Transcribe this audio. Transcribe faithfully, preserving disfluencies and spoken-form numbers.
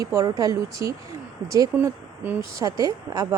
পরোটা, লুচি যে কোনো সাথে আবার।